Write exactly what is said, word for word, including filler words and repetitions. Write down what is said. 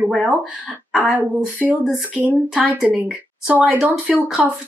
Well, I will feel the skin tightening. So I don't feel comfortable.